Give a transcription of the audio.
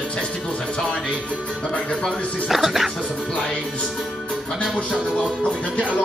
The testicles are tiny and make the bonuses the tickets for some planes. And then we'll show the world how we can get along.